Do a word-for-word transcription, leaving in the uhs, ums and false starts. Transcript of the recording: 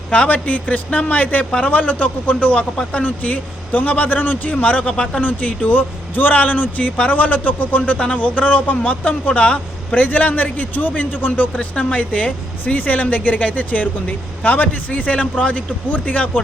కాబట్టి కృష్ణమ్మ అయితే పరవళ్ళు తొక్కుకుంటూ ఒక పక్క నుంచి తుంగభద్ర నుంచి, మరొక పక్క నుంచి ఇటు జూరాల నుంచి పరవళ్ళు తొక్కుకుంటూ తన ఉగ్రరూపం మొత్తం కూడా ప్రజలందరికీ చూపించుకుంటూ కృష్ణమ్మ అయితే శ్రీశైలం దగ్గరికి అయితే చేరుకుంది. కాబట్టి శ్రీశైలం ప్రాజెక్టు పూర్తిగా కూడా.